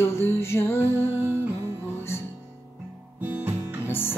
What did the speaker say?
Illusion of voices and the